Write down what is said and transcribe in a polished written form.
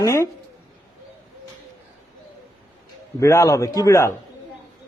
বিড়াল হবে। কি বিড়াল?